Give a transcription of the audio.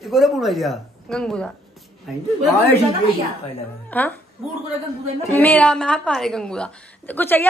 एह् कोह्दा बूट पाई लेआ? गंगू दा। हां, ठीक ऐ, ठीक ऐ, पाई लै। हां? बूट कुतै गंगू दा? मेरा, में पाए गंगू दा। कुछ चाहिए?